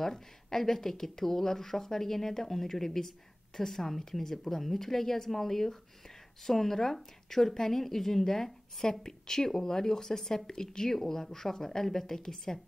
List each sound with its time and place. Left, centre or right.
0.0 s a woman's voice: centre